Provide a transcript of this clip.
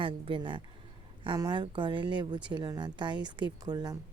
লাগবে না। আমার ঘরে লেবু ছিল না, তাই স্কিপ করলাম।